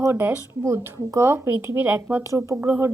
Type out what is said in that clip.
Dash বুধ। গ, পৃথিবীর একমাত্র উপগ্রহ।